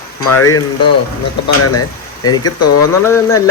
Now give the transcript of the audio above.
മഴയുണ്ടോ എന്നൊക്കെ പറയണേ. എനിക്ക് തോന്നണത്.